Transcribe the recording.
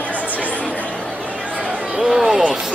哦。